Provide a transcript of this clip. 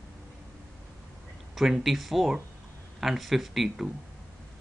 24 and 52.